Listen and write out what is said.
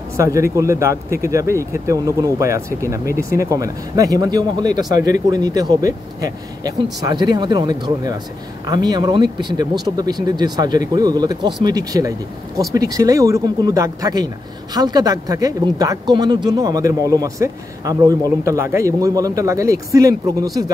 Surgery করলে দাগ থেকে যাবে, এই ক্ষেত্রে অন্য কোনো উপায় আছে কিনা? মেডিসিনে কমে না। না, হেমানজিওমা হলে এটা সার্জারি করে নিতে হবে। হ্যাঁ, এখন সার্জারি আমাদের অনেক ধরনের আছে। আমি আমার অনেক পেশেন্টের, most of the পেশেন্টের যে সার্জারি করি ওইগুলোতে কসমেটিক সেলাই দিই। কসমেটিক সেলাই ওইরকম কোনো দাগ থাকেই না, হালকা দাগ থাকে, এবং দাগ কমানোর জন্য আমাদের মলম আছে, আমরা ওই মলমটা লাগাই, এবং ওই মলমটা লাগাইলে এক্সিলেন্ট প্রগনোসিস।